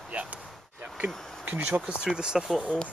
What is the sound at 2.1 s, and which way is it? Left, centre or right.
Speech, centre.